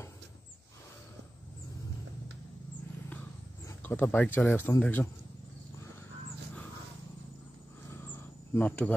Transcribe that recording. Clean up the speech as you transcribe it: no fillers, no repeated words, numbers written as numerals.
कता बाइक चलाए जस्तो पनि देख्छु। Not to.